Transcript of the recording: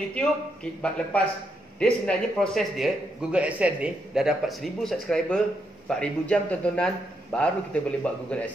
YouTube, lepas dia sebenarnya proses dia Google AdSense ni dah dapat 1000 subscriber, 4000 jam tontonan, baru kita boleh buat Google AdSense.